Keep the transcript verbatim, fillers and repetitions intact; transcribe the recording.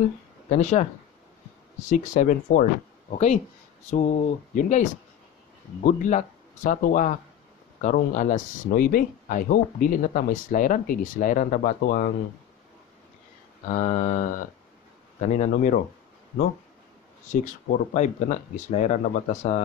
Kani siya six seven four. Okay? So, yun guys. Good luck sa tuwa karong alas nuwebe. I hope dili na ta may slideran kay gislideran ra ba to ang uh, kanina numero, no? six four five kana gislideran na ba ta sa.